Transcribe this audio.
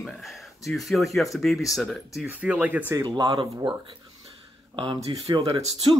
Do you feel like you have to babysit it? Do you feel like it's a lot of work? Do you feel that it's too